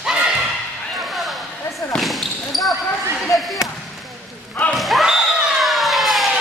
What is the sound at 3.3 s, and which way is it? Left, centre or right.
Basketball bounce, left.